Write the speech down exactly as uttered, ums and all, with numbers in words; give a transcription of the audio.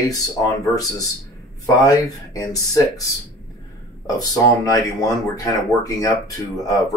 On verses five and six of Psalm ninety-one. We're kind of working up to uh,